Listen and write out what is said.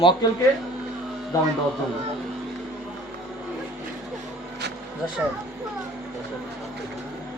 মক্কেলকে জামিন দেওয়ার জন্য।